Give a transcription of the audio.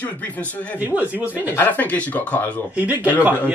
He was breathing so heavy. He was finished. And I think Gaethje got cut as well. He did get cut.